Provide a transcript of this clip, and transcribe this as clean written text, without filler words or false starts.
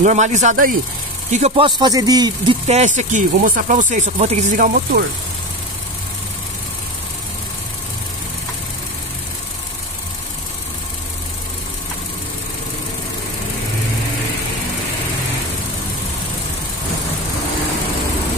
Normalizada aí. O que que eu posso fazer de teste aqui? Vou mostrar pra vocês, só que eu vou ter que desligar o motor.